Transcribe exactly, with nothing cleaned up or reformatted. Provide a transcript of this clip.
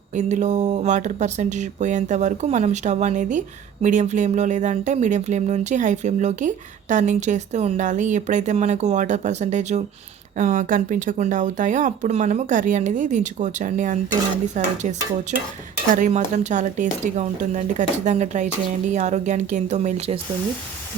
ఇందులో water percentage పోయేంత వరకు మనం స్టవ్ అనేది మీడియం ఫ్లేమ్లో లేదంటే మీడియం ఫ్లేమ్ నుంచి హై ఫ్లేమ్లోకి టర్నింగ్ చేస్తూ ఉండాలి. ఎప్పుడైతే మనకు వాటర్ పర్సంటేజ్ కనిపించకుండా అవుతాయో అప్పుడు మనము కర్రీ అనేది దించుకోవచ్చు అండి. అంతేనండి, సర్వ్ చేసుకోవచ్చు. కర్రీ మాత్రం చాలా టేస్టీగా ఉంటుందండి. ఖచ్చితంగా ట్రై చేయండి. ఆరోగ్యానికి ఎంతో మేలు చేస్తుంది.